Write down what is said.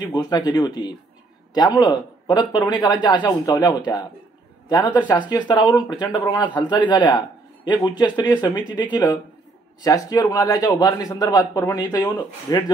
घोषणा केली होती. त्यामुळं परत परभणीकरांच्या आशा उंचावल्या होत्या. त्यानंतर शासकीय स्तरावरून प्रचंड प्रमाणात हालचाली झाल्या. एक उच्चस्तरीय समिती देखील शासकीय रुग्णालयाच्या उभारणी संदर्भात परभणी इथं येऊन भेट.